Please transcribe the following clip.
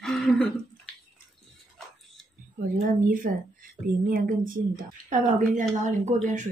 我觉得米粉比面更劲道。要不要我给你再捞点过遍水？